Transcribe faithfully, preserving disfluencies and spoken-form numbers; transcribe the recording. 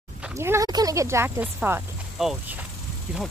You're not gonna get jacked as fuck. Oh, you don't.